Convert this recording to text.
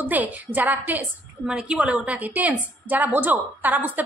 মধ্যে যারা মানে কি বলে ওটাকে, টেন্স যারা বোঝো তারা বুঝতে।